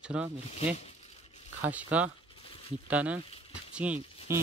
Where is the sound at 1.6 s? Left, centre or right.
Centre.